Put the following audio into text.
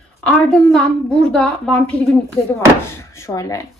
Ardından burada vampir günlükleri var. Şöyle.